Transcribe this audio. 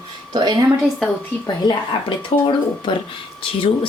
તો એના માટે સૌથી પહેલાં આપણે થોડું ઉપર જીરું.